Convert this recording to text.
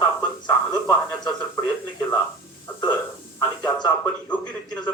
आपण चांगलं पाहण्याचा जर प्रयत्न केला तर आणि त्याचा आपण योग्य रीतीने जर.